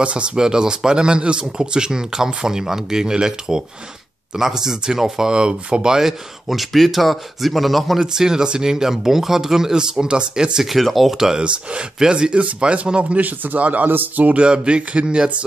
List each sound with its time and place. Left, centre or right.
0.0 s a sound: right
0.4 s speech: centre
8.0 s speech: centre
10.7 s speech: centre
11.1 s speech: centre; by 13.2 s right
13.2 s a man's voice: right
13.8 s speech: right
14.2 s a sound: right
14.5 s speech: right